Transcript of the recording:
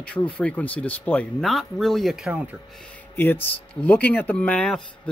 True frequency display, not really a counter. It's looking at the math.